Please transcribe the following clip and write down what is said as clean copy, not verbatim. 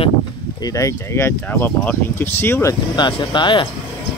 Thì đây chạy ra chợ Bà Bộ thì chút xíu là chúng ta sẽ tới à.